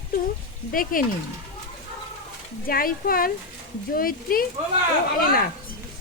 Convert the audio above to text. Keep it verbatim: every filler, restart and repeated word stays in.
একটু দেখে নিন। জায়ফল, জয়িত্রী ও এলাচ।